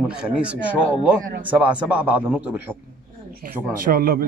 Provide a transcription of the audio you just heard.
الخميس ان شاء الله 7/7 بعد النطق بالحكم. شكرا. ان شاء الله.